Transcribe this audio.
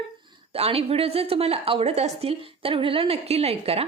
आणि व्हिडिओ जर तुम्हाला आवडत असतील तर व्हिडिओला नक्की लाईक करा.